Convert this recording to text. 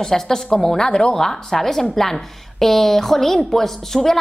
O sea, esto es como una droga, ¿sabes? En plan, jolín, pues sube a la